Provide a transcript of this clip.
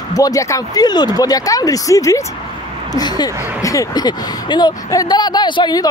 But they can feel it, but they can't receive it. That is why you need to.